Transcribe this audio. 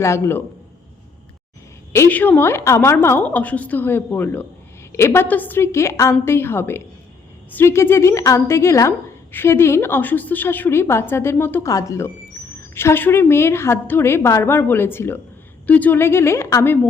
লাগলো। এই সময় আমার মাও অসুস্থ হয়ে পড়ল। এবার তো স্ত্রীকে আনতেই হবে। স্ত্রীকে যেদিন আনতে গেলাম সেদিন অসুস্থ শাশুড়ি বাচ্চাদের মতো কাঁদল। শাশুড়ি মেয়ের হাত ধরে বারবার বলেছিল, তুই চলে গেলে আমি।